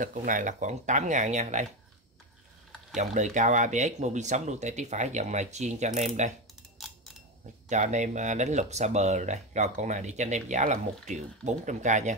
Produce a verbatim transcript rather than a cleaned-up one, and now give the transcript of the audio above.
Con này là khoảng tám ngàn nha. Đây, dòng đời cao a bê ét mô pin sống đuôi tay trái phải, dòng này chuyên cho anh em đây, cho anh em đánh lục xa bờ rồi đây. Rồi con này để cho anh em giá là một triệu bốn trăm k nha.